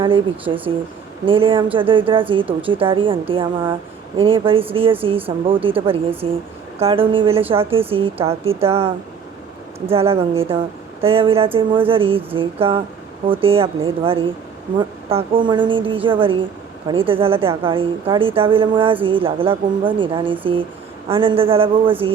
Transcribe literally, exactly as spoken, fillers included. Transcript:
आले भिक्षेसी. नेले आमच्या दरिद्रासी तोची तारी अंती आम्हा. येणे परी स्त्रियसी संबोधित परियसी. काढोनी वेलशाखेसी टाकीता झाला गंगेत. तया वेलाचे मूळ जरी जे का होते आपले द्वारी. टाको म्हणूनी द्विजवरी खंडित झाला त्या काळी. काढिता वेल मुळासी लागला कुंभ निदानीसी. आनंद झाला बहुवसी.